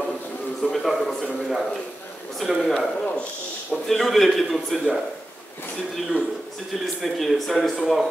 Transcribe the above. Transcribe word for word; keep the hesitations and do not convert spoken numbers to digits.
Запитати Василя Міляра. Василя Міляра, от ті люди, які тут сидять, всі ті люди, всі ті лісники, вся лісова.